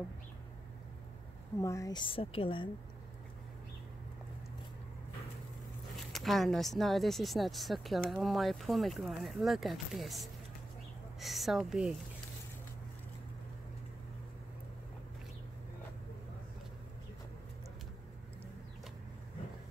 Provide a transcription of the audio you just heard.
My succulent. I don't know, no, this is not succulent. Oh, my pomegranate. Look at this. So big.